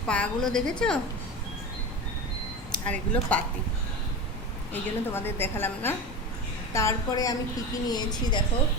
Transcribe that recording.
পাগুলো দেখেছো? আর এগুলো পাতি, এই জন্য তোমাদের দেখালাম না। তারপরে আমি কি কি নিয়েছি দেখো।